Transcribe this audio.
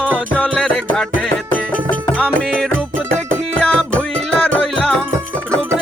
জলের ঘাটেতে। আমি রূপ দেখিয়া ভুইলা রইলাম, রূপ।